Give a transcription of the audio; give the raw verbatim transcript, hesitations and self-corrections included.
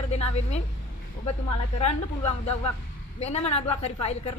දෙනා වෙනුවෙන් ඔබතුමාලා කරන්න පුළුවන් උදව්වක් වෙනම නඩුවක් හරි ෆයිල් කරලා.